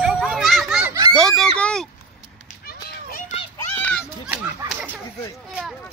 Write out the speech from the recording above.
Go, go, go!